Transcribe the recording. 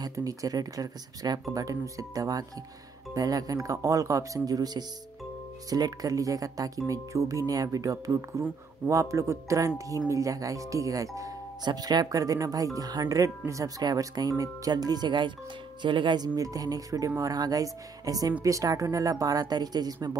है तो नीचे रेड कलर का सब्सक्राइब का बटन उसे दबा के बेल आइकन का ऑल का ऑप्शन जरूर से सिलेक्ट कर लीजिएगा, ताकि मैं जो भी नया वीडियो अपलोड करूँ वो आप लोग को तुरंत ही मिल जाएगा गाइस। ठीक है गाइस, सब्सक्राइब कर देना भाई, 100 सब्सक्राइबर्स कहीं मैं जल्दी से गाइस। चले गाइस मिलते हैं नेक्स्ट वीडियो में। और हाँ guys, SMP start होने वाला 12 तारीख से, जिसमें।